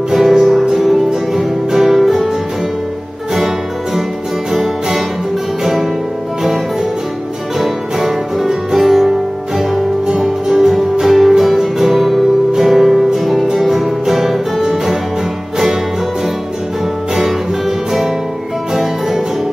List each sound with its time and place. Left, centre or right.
0.1 s music: centre
3.3 s music: centre
7.5 s music: centre
17.1 s music: centre